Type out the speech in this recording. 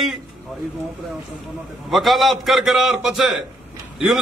वकालत कर करार पछे।